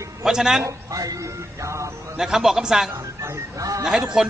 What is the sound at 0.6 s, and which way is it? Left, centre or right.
Speech, right.